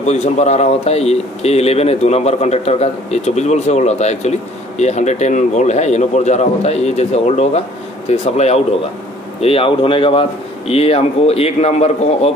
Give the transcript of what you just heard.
Position पर आ रहा होता है। ये K11 है, 2 नंबर कंडक्टर का, ये 24 वोल्ट से होल्ड होता है एक्चुअली। ये 110 वोल्ट है, ये पर जा रहा होता है। ये जैसे होल्ड होगा तो ये सप्लाई आउट होगा। ये आउट होने के बाद ये हमको 1 नंबर को ऑफ।